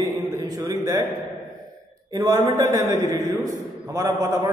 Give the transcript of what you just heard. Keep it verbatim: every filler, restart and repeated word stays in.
In ensuring that environmental damage reduce, हमारा वातावरण।